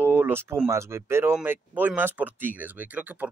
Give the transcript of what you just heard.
Los Pumas, güey, pero me voy más por Tigres, güey. Creo que por